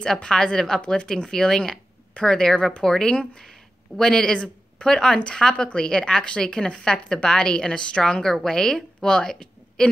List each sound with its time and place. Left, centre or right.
0.0 s a woman's voice: centre